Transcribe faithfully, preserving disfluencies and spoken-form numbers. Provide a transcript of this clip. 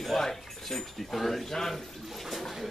White. Sixty-three. John.